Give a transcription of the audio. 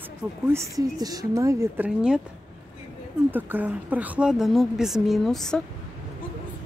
Спокойствие, тишина, ветра нет. Ну, такая прохлада, но без минуса.